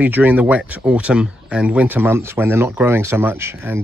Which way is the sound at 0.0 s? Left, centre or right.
Centre.